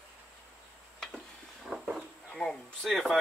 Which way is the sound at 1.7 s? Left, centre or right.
Centre.